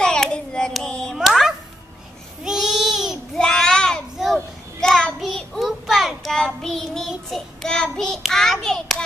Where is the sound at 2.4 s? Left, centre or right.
Centre.